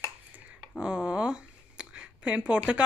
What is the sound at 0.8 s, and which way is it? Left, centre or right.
Speech, centre.